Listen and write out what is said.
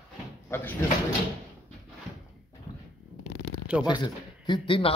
Warte, ich spür's nicht. Ciao, Bart. Τι να.